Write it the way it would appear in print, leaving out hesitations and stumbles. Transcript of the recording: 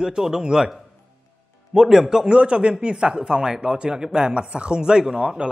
Giữa chỗ đông người. Một điểm cộng nữa cho viên pin sạc dự phòng này đó chính là cái bề mặt sạc không dây của nó được.